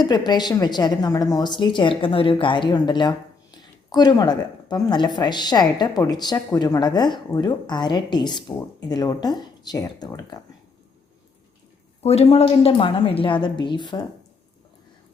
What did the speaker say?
Preparation വെച്ചാലും നമ്മൾ mostly ചേർക്കുന്ന ഒരു കാര്യമുണ്ടല്ലോ, കുരുമുളക്. അപ്പം നല്ല ഫ്രഷായിട്ട് പൊടിച്ച കുരുമുളക് ഒരു അര ടീസ്പൂൺ ഇതിലോട്ട് ചേർത്ത് കൊടുക്കാം. കുരുമുളകിന്റെ മണമില്ലാതെ ബീഫ്.